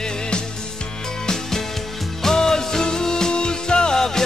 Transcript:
O zu.